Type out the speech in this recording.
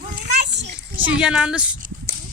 Şu yanında.